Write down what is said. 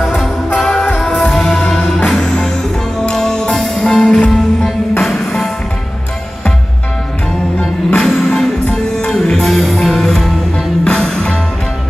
Momentary.